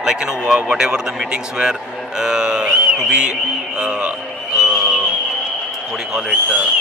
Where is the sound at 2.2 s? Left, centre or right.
Centre.